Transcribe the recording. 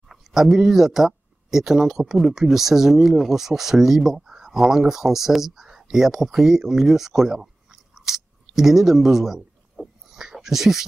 Abilidata est un entrepôt de plus de 16 000 ressources libres en langue française et appropriées au milieu scolaire. Il est né d'un besoin. Je suis